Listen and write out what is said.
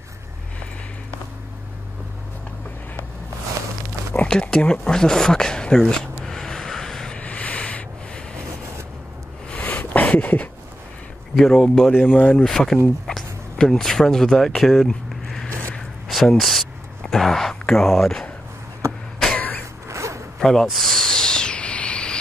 God damn it, where the fuck? There it is. Good old buddy of mine. We've fucking been friends with that kid since, oh God. Probably about